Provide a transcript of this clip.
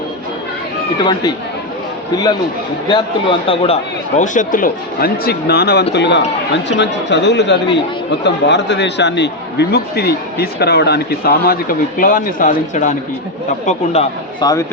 ఇటువంటి పిల్లలు, విద్యార్థులు అంతా కూడా భవిష్యత్తులో మంచి జ్ఞానవంతులుగా మంచి మంచి చదువులు చదివి మొత్తం భారతదేశాన్ని విముక్తిని తీసుకురావడానికి, సామాజిక విప్లవాన్ని సాధించడానికి తప్పకుండా సావిత్రి.